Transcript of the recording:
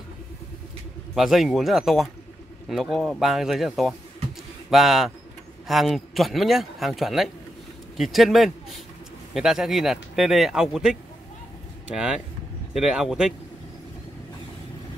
Và dây nguồn rất là to, nó có ba dây rất là to. Và hàng chuẩn nhá, hàng chuẩn đấy, thì trên bên người ta sẽ ghi là TD Acoustic. Đấy, TD Acoustic.